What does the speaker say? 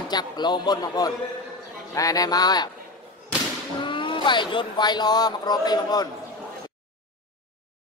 ចាប់គីឡូមុនបងប្អូនណែណែមកហើយ វាយយន្តវាយល្អមកគ្រាប់នេះបងប្អូន។